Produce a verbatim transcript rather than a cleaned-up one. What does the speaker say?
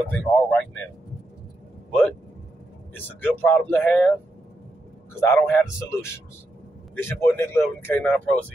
They are right now. But it's a good problem to have because I don't have the solutions. This your boy Nick Love and K nine Pro.